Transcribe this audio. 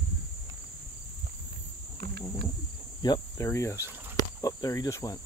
Yep, there he is. Oh, there he just went.